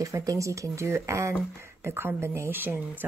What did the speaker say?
Different things you can do and the combinations.